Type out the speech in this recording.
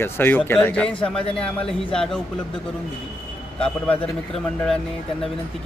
सकल सहयोग केला का? जैन समाजाने आम्हाला ही जागा उपलब्ध करून दिली. कापड बाजार मित्र मंडळाने त्यांना विनंती.